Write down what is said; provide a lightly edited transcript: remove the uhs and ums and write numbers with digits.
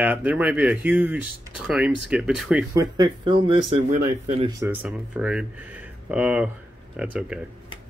There might be a huge time skip between when I film this and when I finish this, I'm afraid. Oh, that's okay.